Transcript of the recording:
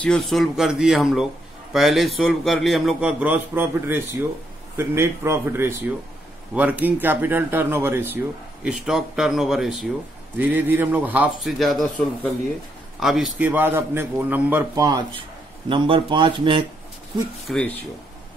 Ratio solve कर दिए हम लोग। पहले सोल्व कर लिए हम लोग का gross profit ratio, फिर net profit ratio, working capital turnover ratio, stock turnover ratio। धीरे धीरे हम लोग हाफ से ज्यादा सोल्व कर लिए। अब इसके बाद अपने को नंबर 5 में है क्विक रेशियो।